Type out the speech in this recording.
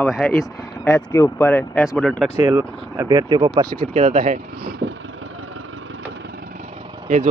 हुआ है। इस एस के ऊपर S model truck से अभ्यर्थियों को प्रशिक्षित किया जाता है। ये जो।